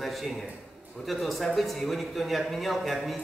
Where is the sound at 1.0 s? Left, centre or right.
Centre.